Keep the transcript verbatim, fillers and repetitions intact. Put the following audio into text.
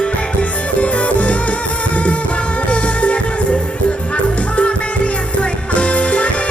เป็นสู ความผูกเรียนมาสูงคือเขาพ่อแม่เรียกด้วยปากไว้